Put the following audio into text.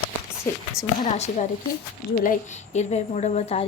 సింహరాశి వారికి జూలై 23వ తారీఖు.